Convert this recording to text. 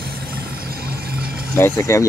Để sẽ kéo.